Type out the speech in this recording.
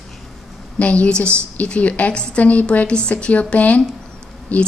Then you just, if you accidentally break this secure band, you